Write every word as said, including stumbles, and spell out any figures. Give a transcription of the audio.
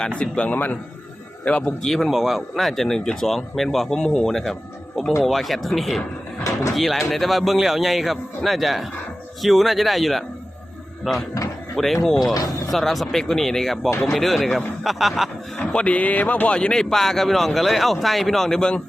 การสิ้นเปลืองน้ำมัน แต่ว่าปุกกี้เพิ่นบอกว่าน่าจะ หนึ่งจุดสองแม่นบอกผมโมโหนะครับผมโมโหว่าแคทตัวนี้ ปุกกี้หลายปานใดแต่ว่าเบิ่งแล้วใหญ่ครับ น่าจะคิวน่าจะได้อยู่ละ เนาะผู้ใดฮู้สำหรับสเปคตัวนี้นะครับบอกผมไม่เด้อนะครับ พอดีมาพออยู่ในป่าครับพี่น้องก็เลยเอ้าถ่ายให้พี่น้องได้เบิ่ง